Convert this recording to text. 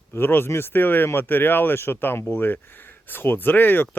Розмістили матеріали, що там були сход з рейок.